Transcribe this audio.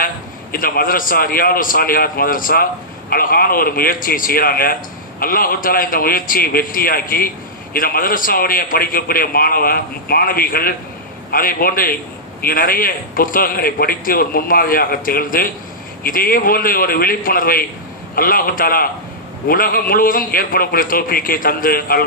இந்த மதரசா ரியாலு சாலிஹாத் மதரசா அழகான ஒரு முயற்சியை செய்கிறாங்க. அல்லாஹு தஆலா இந்த முயற்சியை வெற்றியாக்கி இந்த மதரசாவுடைய படிக்கக்கூடிய மாணவிகள் அதே போன்று இங்கே நிறைய புத்தகங்களை படித்து ஒரு முன்மாதிரியாக திகழ்ந்து இதே போன்று ஒரு விழிப்புணர்வை அல்லாஹு தாலா உலகம் முழுவதும் ஏற்படக்கூடிய தௌஃபீக்கை தந்து அருள்.